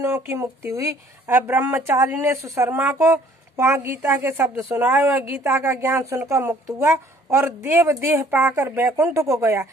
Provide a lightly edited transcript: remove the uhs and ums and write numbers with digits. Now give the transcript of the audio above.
की मुक्ति हुई। अब ब्रह्मचारी ने सुशर्मा को वहां गीता के शब्द सुनाए। वह गीता का ज्ञान सुनकर मुक्त हुआ और देव देह पाकर वैकुंठ को गया।